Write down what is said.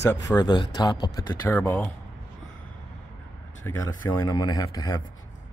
Except for the top up at the turbo. I got a feeling I'm gonna have to have